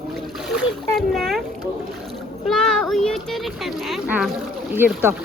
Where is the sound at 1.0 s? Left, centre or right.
Centre.